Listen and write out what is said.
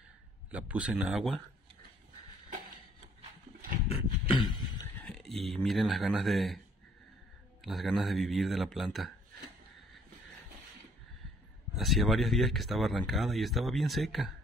La puse en agua. Y miren las ganas de vivir de la planta. Hacía varios días que estaba arrancada y estaba bien seca.